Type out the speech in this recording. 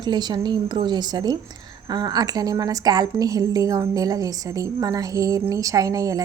సర్క్యులేషన్ని improve చేస్తుంది. అట్లనే మన స్కాల్ప్ని హెల్తీగా ఉండేలా చేస్తుంది, మన హెయిర్ని షైన్ అయ్యేలా.